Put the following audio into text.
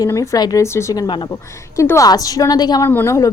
আমি fried rice chicken বানাবো, কিন্তু আসছিল না দেখে আমার মনে হলো।